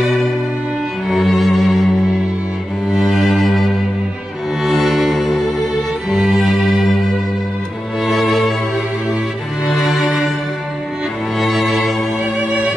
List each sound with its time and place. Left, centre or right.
1.0 s music: centre
2.9 s cello: centre
4.6 s music: centre
8.0 s music: centre
9.7 s music: centre
11.3 s music: centre
12.4 s music: right